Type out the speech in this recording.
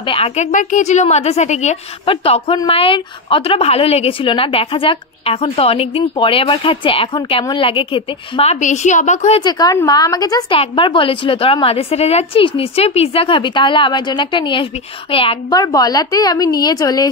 আগে একবার খেয়েছিল মাদার্স হাটে গিয়ে, বাট তখন মায়ের অতটা ভালো লেগেছিল না। দেখা যাক, এখন তো অনেকদিন পরে আবার খাচ্ছে, এখন কেমন লাগে খেতে। মা বেশি অবাক হয়েছে, কারণ মা আমাকে জাস্ট একবার বলেছিল তোরা মাদার্স হাটে যাচ্ছিস নিশ্চয়ই পিৎজা খাবি, তাহলে আমার জন্য একটা নিয়ে আসবি। ওই একবার বলাতেই আমি নিয়ে চলে।